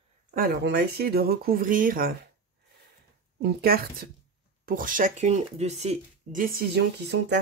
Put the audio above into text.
Alors, on va essayer de recouvrir une carte pour chacune de ces décisions qui sont à